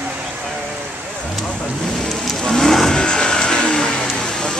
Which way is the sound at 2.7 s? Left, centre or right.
Centre.